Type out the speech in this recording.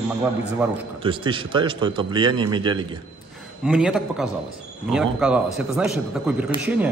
Могла быть заварушка. То есть ты считаешь, что это влияние медиалиги? Мне так показалось. Мне так показалось. Это, знаешь, это такое переключение.